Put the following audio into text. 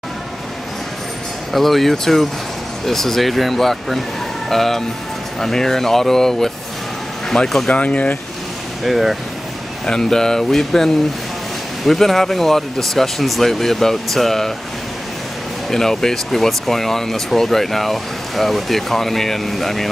Hello YouTube, this is Adrian Blackburn. I'm here in Ottawa with Michael Gagnier. Hey there. And we've been having a lot of discussions lately about you know, basically what's going on in this world right now with the economy and I mean